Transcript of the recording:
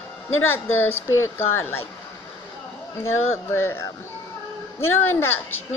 You know that the spirit god, like, you know, but you know, in that, you